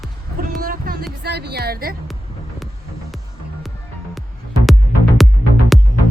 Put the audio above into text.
Konum olaraktan da güzel bir yerde.